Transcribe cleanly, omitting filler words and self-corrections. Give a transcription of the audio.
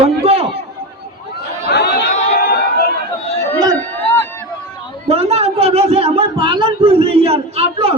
બંકો યાર, બનાસકાંઠો છે, અમે પાલનપુર છે યાર, આટલો.